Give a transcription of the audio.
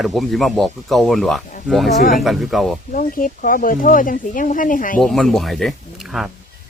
ผมสิมาบอกคือเก่ามันว่าบอกให้ซื้อน้ำกันคือเก่า ลงคลิปขอเบอร์โทรจังสียังบ่ทันได้ให้ บ่มันบ่ให้เด้ ครับ